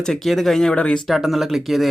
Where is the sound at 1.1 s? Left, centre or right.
Centre.